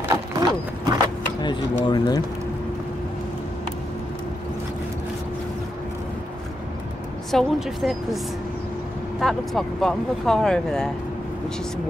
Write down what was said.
Ooh. There's your wiring loom. So I wonder if that, because that looks like the bottom of a car over there, which is some